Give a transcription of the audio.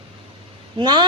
না।